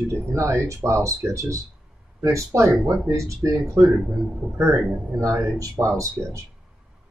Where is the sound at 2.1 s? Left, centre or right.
Right.